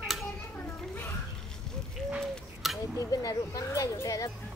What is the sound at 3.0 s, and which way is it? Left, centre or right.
Speech, left.